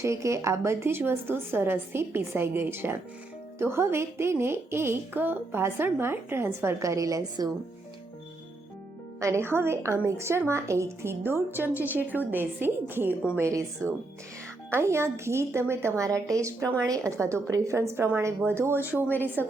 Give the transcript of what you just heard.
છે કે આ બધી જ વસ્તુ સરસથી પીસાઈ ગઈ છે. તો હવે તેને એક વાસણમાં ટ્રાન્સફર કરી લેશું અને હવે આ મિક્સચરમાં 1થી 1.5 ચમચી જેટલું દેશી ઘી ઉમેરીશું. અહીંયા ઘી તમે તમારા ટેસ્ટ પ્રમાણે અથવા તો પ્રેફરન્સ પ્રમાણે વધુ ઓછું ઉમેરી શકો.